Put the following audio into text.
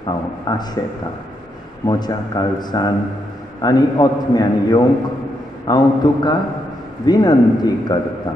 हांव आशेतां. म्हज्या काळजान आनी आत्म्यान येवंक हांव तुका विनंती करतां.